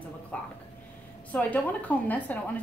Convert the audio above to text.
Of a clock. So I don't want to comb this. I don't want to